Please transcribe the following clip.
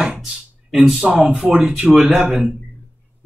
Writes in Psalm 42:11,